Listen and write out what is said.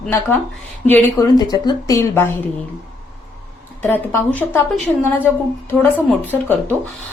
नका, जेणेकरून त्याच्यातलं तेल बाहेर येईल. तर आता पाहू शकता आपण शेंगदाण्याचा कूट थोडासा मोटसर करतो.